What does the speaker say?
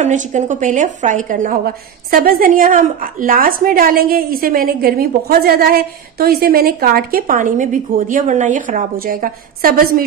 हमने चिकन को पहले फ्राई करना होगा। सब्ज धनिया हम लास्ट में डालेंगे। इसे मैंने, गर्मी बहुत ज्यादा है तो इसे मैंने काट के पानी में भिगो दिया, वरना ये खराब हो जाएगा। सब्ज मिर्च।